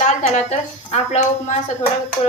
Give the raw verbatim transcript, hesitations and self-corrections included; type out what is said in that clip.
लाल झाला तर आपला उपमा असा थोडा.